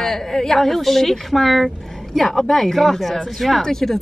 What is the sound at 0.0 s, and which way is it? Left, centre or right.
A woman's voice, centre.